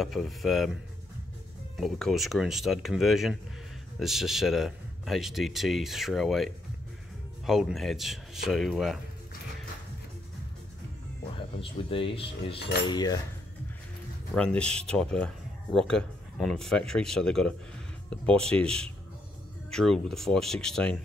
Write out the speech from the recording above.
Of what we call screw and stud conversion. This is a set of HDT 308 Holden heads. So what happens with these is they run this type of rocker on a factory. So they've got the boss is drilled with a 5/16.